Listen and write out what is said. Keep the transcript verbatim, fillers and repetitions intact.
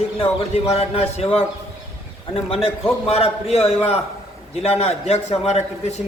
ને ઓગડજી મહારાજના સેવક અને મને ખૂબ મારા પ્રિય એવા જિલ્લાના અધ્યક્ષ અમારા કીર્તિસિંહ.